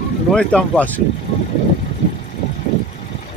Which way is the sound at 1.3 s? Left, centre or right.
Left.